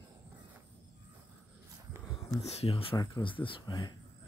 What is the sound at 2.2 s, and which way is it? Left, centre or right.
Speech, left.